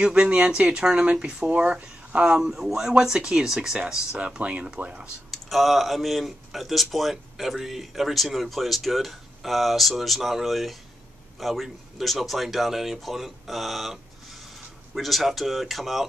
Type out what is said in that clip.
You've been in the NCAA tournament before. What's the key to success playing in the playoffs? I mean, at this point, every team that we play is good. So there's not really there's no playing down to any opponent. We just have to come out.